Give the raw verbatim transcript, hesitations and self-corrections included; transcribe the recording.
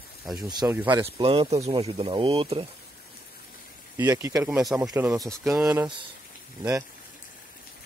A junção de várias plantas, uma ajuda na outra. E aqui quero começar mostrando as nossas canas, né?